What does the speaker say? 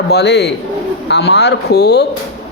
বলে, আমার খুব।